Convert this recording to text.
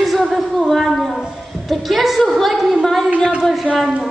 За виховання. Таке сьогодні маю я бажання.